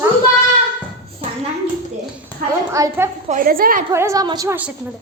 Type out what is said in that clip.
Senden gitti. Oğlum Alper Poyraz'a ver. Poyraz daha maçı başlatmadı.